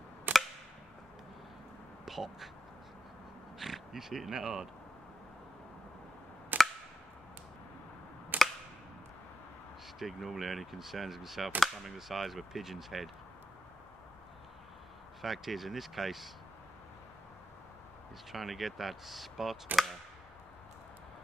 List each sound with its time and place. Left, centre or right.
0.3 s a sound: right
2.0 s speech: centre
3.5 s crow: centre
4.3 s speech: centre
6.5 s a sound: right
8.3 s a sound: right
9.9 s speech: centre
15.2 s speech: centre
18.3 s speech: centre